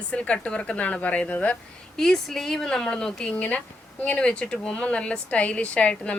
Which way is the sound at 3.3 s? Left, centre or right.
Centre.